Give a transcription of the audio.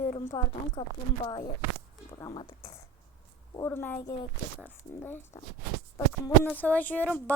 Pardon, kaplumbağayı vuramadık. Vurmaya gerek yok aslında. Tamam. Bakın, bununla savaşıyorum.